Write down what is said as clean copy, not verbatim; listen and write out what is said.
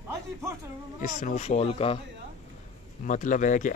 इस स्नोफॉल का मतलब है कि।